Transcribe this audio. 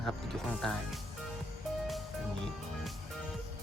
ครับติดอยู่ข้างใต้ ตรงนี้